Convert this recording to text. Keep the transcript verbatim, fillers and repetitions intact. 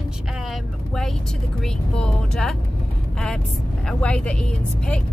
Um, way to the Greek border, um, a way that Ian's picked.